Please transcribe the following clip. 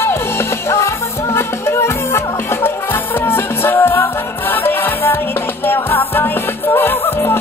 อบตด้วยไม่หลอกก็ไม่ต้องรัก ใจได้แต่งแล้วห้ามไปสูง